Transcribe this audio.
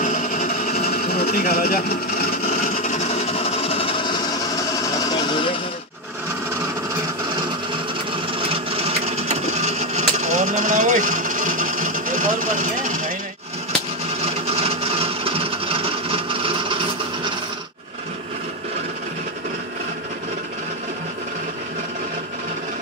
तू रोटी खा ला जा। हाथ पैर धो ले अपने रोटी। और ना बनाओ। एक और बढ़ते हैं। नहीं नहीं।